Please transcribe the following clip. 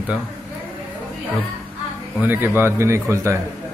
होने के बाद भी नहीं खुलता है।